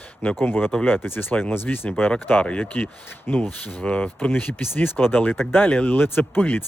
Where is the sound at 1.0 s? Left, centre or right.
Left.